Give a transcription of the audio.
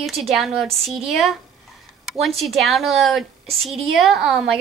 You to download Cydia. Once you download Cydia, I